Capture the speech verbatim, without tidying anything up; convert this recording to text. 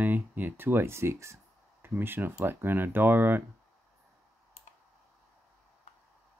Yeah, two eight six. Commissioner Flat Granodiorite.